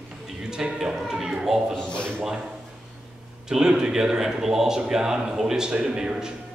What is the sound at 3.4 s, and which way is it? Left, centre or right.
A man's voice, centre.